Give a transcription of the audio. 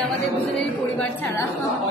আমাদের দুজনেরই পরিবার ছাড়া।